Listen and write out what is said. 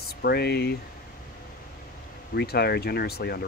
Spray Retyre generously onto